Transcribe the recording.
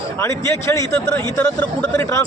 आणि ते खेळ इतरत्र कुठंतरी.